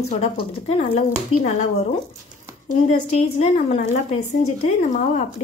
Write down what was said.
Soda போட்டதுக்கு நல்லா உப்பி நல்லா வரும். இந்த ஸ்டேஜில் நம்ம நல்லா பிசைஞ்சிட்டு இந்த மாவை அப்படி.